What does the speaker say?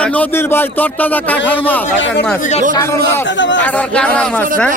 নদীর ভাই তরতাজা কাঠার মাছ। কাঠার মাছ। কাঠার মাছ, হ্যাঁ।